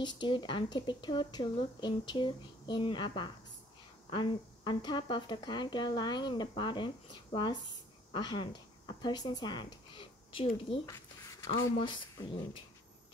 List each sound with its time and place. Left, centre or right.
0.0 s speech: centre